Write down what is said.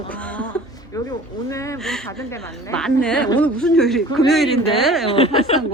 아, 여기 오늘 문 닫은 데 맞네. 맞네. 오늘 무슨 요일이? 금요일인데. 830.